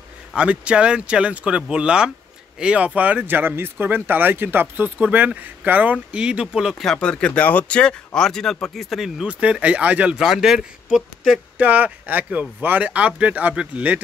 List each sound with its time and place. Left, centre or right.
0.4 s speech: centre
6.8 s speech: centre
8.9 s speech: centre
9.3 s speech: centre
10.1 s speech: centre
11.5 s speech: right